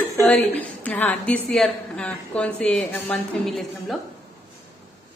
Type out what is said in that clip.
Sorry, हाँ, this year कौन से मंथ में मिले थे हम लोग?